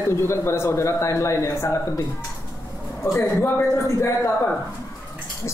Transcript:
Tunjukkan kepada saudara timeline yang sangat penting. Oke, 2 Petrus 3 ayat 8.